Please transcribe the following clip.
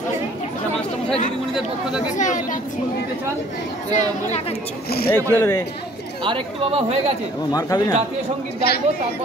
মাস্টারমশাই দিদিমণিদের পক্ষ থেকে কেউ যদি ফুল দিতে চান, মানে এই কি হলো রে? আর একটু বাবা হয়ে গেছে, মার খাবি না? জাতীয় সঙ্গীত গাইবো তারপর।